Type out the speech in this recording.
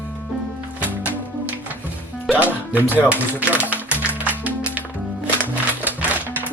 짜다. 냄새가 벌써 짜.